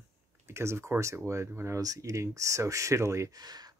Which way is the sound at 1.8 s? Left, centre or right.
Right.